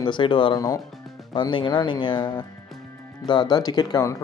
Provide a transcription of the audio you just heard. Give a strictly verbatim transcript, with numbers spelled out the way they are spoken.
இந்த சைடு வரணும். வந்தீங்கன்னா நீங்கள் இந்த அதான் டிக்கெட் கவுண்டர்.